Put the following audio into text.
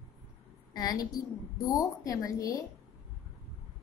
यानी कि दो कैमल है।